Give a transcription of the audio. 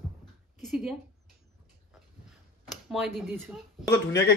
কিচি দিয়া, মই দি দিছো। ধুনীয়াকে।